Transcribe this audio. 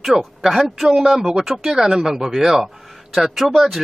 쪽, 그러니까 한쪽만 보고 좁게 가는 방법이에요. 자, 좁아질